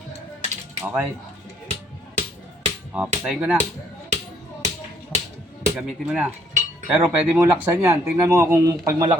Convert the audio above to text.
Okay. O, patayin ko na. Gamitin mo na. Pero pwede mo laksan yan. Tingnan mo kung pag malakas.